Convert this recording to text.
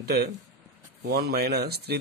1 minus 3.